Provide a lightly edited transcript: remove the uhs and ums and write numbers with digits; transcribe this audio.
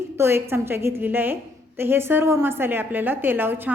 तो 1 चमचा घेतलेला आहे. तर हे सर्व मसाले आपल्याला तेलावर छान.